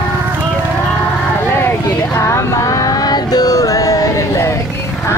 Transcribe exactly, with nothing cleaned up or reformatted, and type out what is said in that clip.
ᱞᱟᱹᱜᱤᱫ ᱟᱢᱟᱜ ᱫᱩᱣᱟᱹᱨ ᱞᱟᱹᱜᱤᱫ।